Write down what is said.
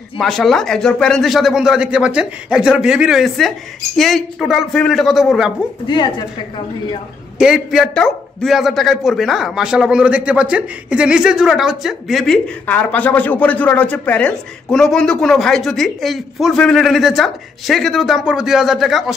মাশাআল্লাহ, একজন প্যারেন্টসের সাথে বন্ধুরা দেখতে পাচ্ছেন একজন বেবি রয়েছে। এই টোটাল ফ্যামিলিটা কত পড়বে আপু? 2000 টাকা ভাইয়া। এই পেয়ারটাও 2000 টাকায় পড়বে না? মাশাআল্লাহ বন্ধুরা দেখতে পাচ্ছেন এই যে নিচের জোড়াটা হচ্ছে বেবি আর পাশাপাশি উপরের জোড়াটা হচ্ছে প্যারেন্টস। কোনো বন্ধু কোনো ভাই যদি এই ফুল ফ্যামিলিটা নিতে চান সেক্ষেত্রেও দাম পড়বে 2000 টাকা।